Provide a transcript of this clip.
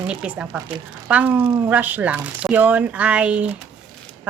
Nipis ang papel. Pang rush lang. So, yon ay.